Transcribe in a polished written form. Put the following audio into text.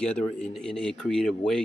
Together in a creative way.